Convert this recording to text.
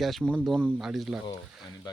Cash म्हणून 2-2.5 लाख. हो, आणि बाकी.